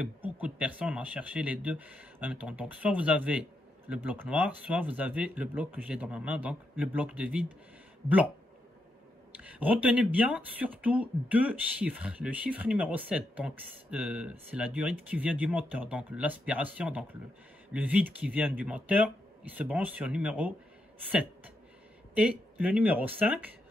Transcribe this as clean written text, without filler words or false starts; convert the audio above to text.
Beaucoup de personnes ont cherché les deux en même temps. Donc soit vous avez le bloc noir, soit vous avez le bloc que j'ai dans ma main, donc le bloc de vide blanc. Retenez bien surtout deux chiffres. Le chiffre numéro 7, donc c'est la durite qui vient du moteur, donc l'aspiration, donc le vide qui vient du moteur, il se branche sur le numéro 7. Et le numéro 5,